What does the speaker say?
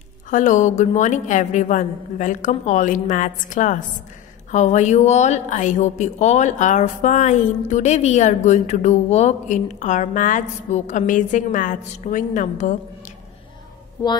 Hello, good morning everyone. Welcome all in maths class. How are you all? I hope you all are fine. Today we are going to do work in our maths book, Amazing Maths, Knowing Number.